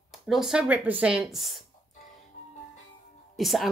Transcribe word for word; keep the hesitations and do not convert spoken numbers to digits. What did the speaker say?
It also represents this